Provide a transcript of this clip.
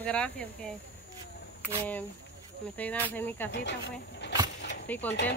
Gracias que me estoy dando en mi casita, pues. Estoy contenta.